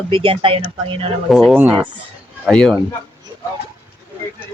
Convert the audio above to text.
Pagbigyan tayo ng Panginoon na Oo nga. mag-success. Ayun.